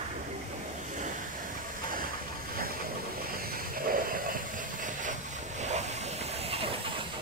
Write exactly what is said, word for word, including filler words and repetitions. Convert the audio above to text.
(no speech)